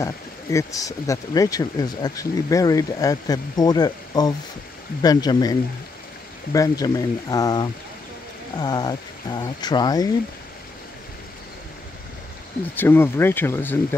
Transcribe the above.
It's that Rachel is actually buried at the border of Benjamin tribe. The tomb of Rachel is in